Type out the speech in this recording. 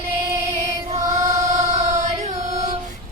ধরো।